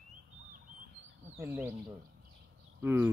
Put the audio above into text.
มันเป็นเลนเบอร์